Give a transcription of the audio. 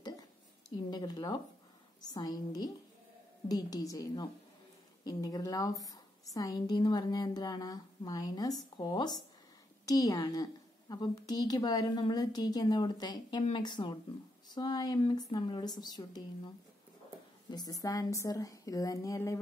Integral of sine t dt ചെയ്യുന്നു. Integral of sine t എന്ന് പറഞ്ഞാൽ എന്താണ്? Minus cos T ആണ്. അപ്പം ടിക്ക് പകരം നമ്മൾ ടിക്ക് എന്താ കൊടുത്തേ? എം എക്സ് കൊടുക്കുന്നു. സോ ആ എം എക്സ് നമ്മളിവിടെ സബ്സ്റ്റിറ്റ്യൂട്ട് ചെയ്യുന്നു. This is the answer. ഇത് തന്നെയല്ല.